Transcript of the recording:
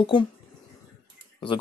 Загрузку.